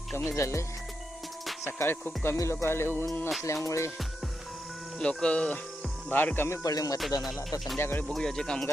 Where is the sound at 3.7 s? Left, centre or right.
Left.